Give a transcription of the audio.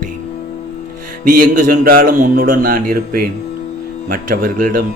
நீ எங்கு சென்றாலும் உன்னுடன் நான் இருப்பேன். மற்றவர்களிடம்.